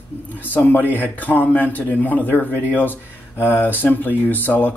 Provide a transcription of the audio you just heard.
Somebody had commented in one of their videos, simply use